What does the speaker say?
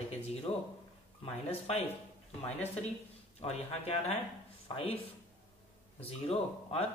देखिए 0 -5 -3 और यहाँ क्या आ रहा है 5 0 और।